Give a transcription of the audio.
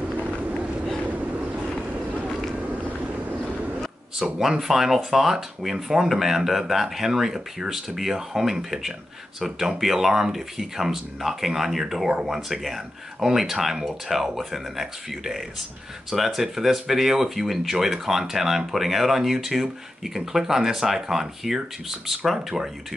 So one final thought, we informed Amanda that Henry appears to be a homing pigeon, so don't be alarmed if he comes knocking on your door once again. Only time will tell within the next few days. So that's it for this video. If you enjoy the content I'm putting out on YouTube, you can click on this icon here to subscribe to our YouTube